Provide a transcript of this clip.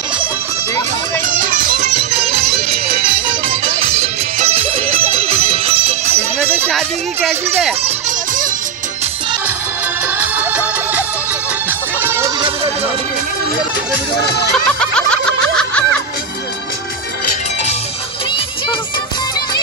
इसमें तो शादी की कैसेट है।